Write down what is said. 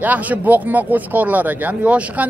Yaxshi boqma qo'chqorlar ekan. Yoshi qanday?